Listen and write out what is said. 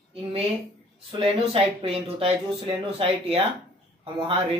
इनमें सोलेनोसाइट प्रेजेंट होता है, जो सोलेनोसाइट या हम वहां।